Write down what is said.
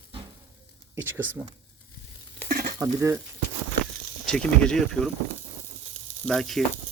İç kısmı. Ha bir de çekimi gece yapıyorum. Belki.